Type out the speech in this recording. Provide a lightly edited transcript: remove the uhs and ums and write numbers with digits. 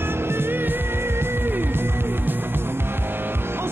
(no speech)